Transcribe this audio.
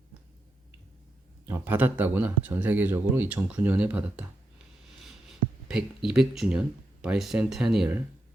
아, 받았다구나. 전 세계적으로 2009년에 받았다. 100, 200주년 bicentennial.